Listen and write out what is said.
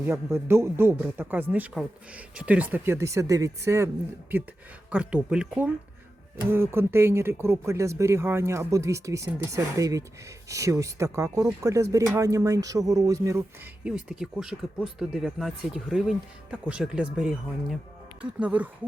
Якби добре, така знижка от 459 – це під картопельку контейнер, коробка для зберігання, або 289 ще ось така коробка для зберігання меншого розміру. І ось такі кошики по 119 гривень, також як для зберігання. Тут наверху.